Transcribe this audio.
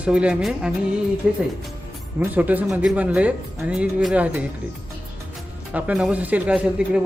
बसवली आम्ही आणि ही इथेच आहे म्हणून छोटंसं मंदिर बांधलं आहे आणि ही राहते इकडे. आपलं नवस असेल काय असेल तिकडे.